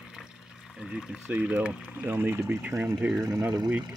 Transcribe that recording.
As you can see, they'll need to be trimmed here in another week.